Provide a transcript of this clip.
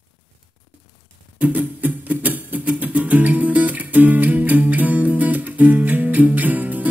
(no speech)